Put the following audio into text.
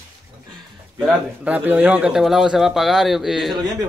Espérate. Rápido, viejo, que este volado se va a pagar. Piénselo bien, viejo.